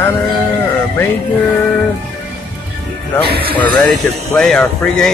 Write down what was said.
Minor or major. Nope, we're ready to play our free game.